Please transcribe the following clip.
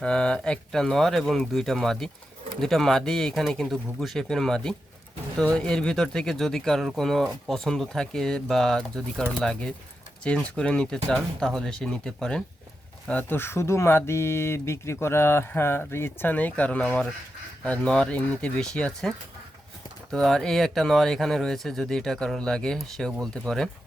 একটা নর এবং দুইটা মাদি। দুইটা মাদি এখানে কিন্তু ঘুঘু শেপের মাদি। তো এর ভিতর থেকে যদি কারোর কোনো পছন্দ থাকে বা যদি কারোর লাগে চেঞ্জ করে নিতে চান তাহলে সে নিতে পারেন। তো শুধু মাদি বিক্রি করার ইচ্ছা নেই, কারণ আমার নর এমনিতে বেশি আছে। তো আর এই একটা নর এখানে রয়েছে, যদি এটা কারোর লাগে সেও বলতে পারেন।